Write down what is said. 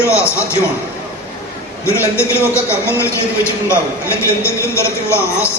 അത് അസാധ്യമാണ്. നിങ്ങൾ എന്തെങ്കിലുമൊക്കെ കർമ്മങ്ങൾ ചെയ്തു വെച്ചിട്ടുണ്ടാകും, അല്ലെങ്കിൽ എന്തെങ്കിലും തരത്തിലുള്ള.